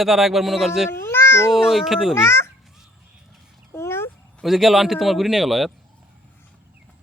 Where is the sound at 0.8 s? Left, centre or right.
Left.